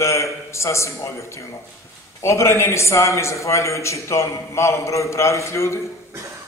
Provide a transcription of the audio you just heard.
Je sasvim objektivno. Obranjeni sami zahvaljujući tom malom broju pravih ljudi.